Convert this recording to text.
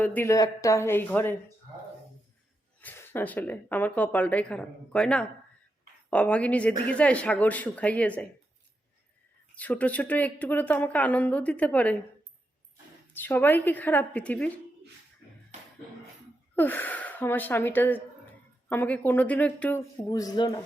দিল একটা এই ঘরে। আসলে আমার কপালটাই খারাপ, কয় না, অভাগিনী যেদিকে যায় সাগর শুকাইয়ে যায়। ছোট ছোট একটু করে তো আমাকে আনন্দ দিতে পারে। সবাই কি খারাপ পৃথিবীর? উফ, আমার স্বামীটা আমাকে কোনোদিনও একটু বুঝলো না।